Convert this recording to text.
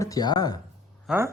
ಮಾಡ್ತೀಯಾ? ಹಾಂ.